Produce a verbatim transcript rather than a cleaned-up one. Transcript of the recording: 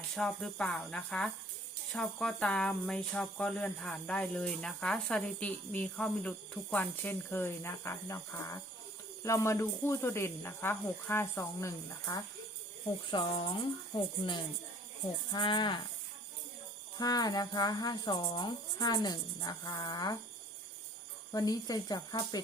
ชอบหรือเปล่านะคะ ชอบก็ตามไม่ชอบก็เลื่อนผ่านได้เลยนะคะ สถิติมีเข้ามีหลุดทุกวันเช่นเคยนะคะพี่น้องคะ เรามาดูคู่ตัวเด่นนะคะหกห้าสองหนึ่งนะคะ หกสองหกหนึ่งหกห้า ห้านะคะห้าสองห้าหนึ่งนะคะ วันนี้ใจจับห้าเป็ด